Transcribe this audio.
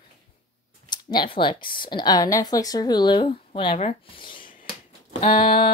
Netflix. Netflix or Hulu, whatever.